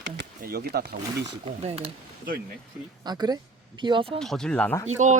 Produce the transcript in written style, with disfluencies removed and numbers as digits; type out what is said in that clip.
네, 여기다 다 올리시고. 네네. 젖어 있네, 풀이. 아, 그래? 비 와서? 젖을라나? 이거.